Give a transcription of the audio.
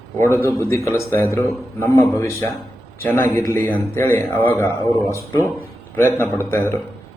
ಹೊಡೆದು ಬುದ್ಧಿ ಕಲಿಸ್ತಾ ಇದ್ರು. ನಮ್ಮ ಭವಿಷ್ಯ ಚೆನ್ನಾಗಿರಲಿ ಅಂತೇಳಿ ಅವಾಗ ಅವರು ಅಷ್ಟು ಪ್ರಯತ್ನ ಪಡ್ತಾ ಇದ್ರು.